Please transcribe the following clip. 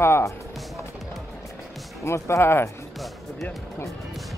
¿Cómo estás? Bien.